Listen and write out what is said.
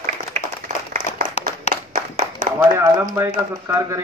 हमारे आलम भाई का सत्कार करें।